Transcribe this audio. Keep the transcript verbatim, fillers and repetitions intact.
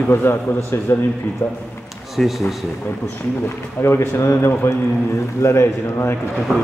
Cosa, cosa si è già riempita. Sì, sì, sì. È impossibile, anche perché se noi andiamo a fare la resina non è neanche il tempo di